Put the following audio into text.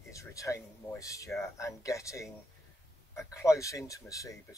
Is retaining moisture and getting a close intimacy.